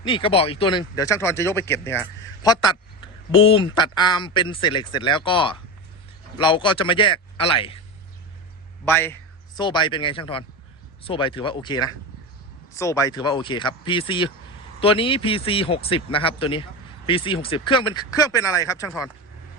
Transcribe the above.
นี่กระบอกอีกตัวหนึ่งเดี๋ยวช่างทอนจะยกไปเก็บเนี่ยฮะพอตัดบูมตัด arm เป็นเศษเหล็กเสร็จแล้วก็ เราก็จะมาแยกอะไหล่ ใบโซ่ใบเป็นไงช่างทอน โซ่ใบถือว่าโอเคนะ โซ่ใบถือว่าโอเคครับ PC ตัวนี้ PC 60นะครับตัวนี้ PC 60เครื่องเป็นอะไรครับช่างทอน